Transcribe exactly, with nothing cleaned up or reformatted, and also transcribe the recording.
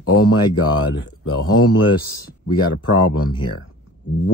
Oh my God, the homeless, we got a problem here.